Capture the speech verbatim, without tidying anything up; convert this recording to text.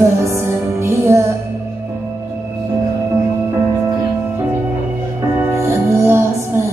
Person here and the last man.